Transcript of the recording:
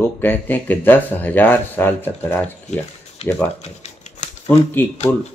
लोग कहते हैं कि 10,000 साल तक राज किया। ये बात कहते हैं। उनकी कुल।